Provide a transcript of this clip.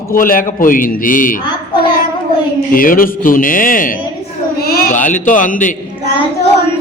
ఆపుకోలేకపోయింది. ఆపుకోలేకపోయింది. ఏడుస్తూనే ఏడుస్తూనే గాలితో అంది. గాలితో.